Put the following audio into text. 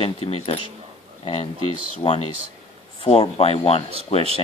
Centimeters, and this one is 4 by 1 square.